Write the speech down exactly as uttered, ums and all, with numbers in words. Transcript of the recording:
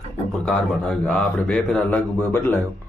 ઉપર કાર્બન આવી ગયો. આ આપણે બે ફેરા લગ બદલાયો.